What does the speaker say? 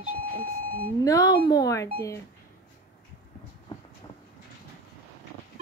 It's no more there.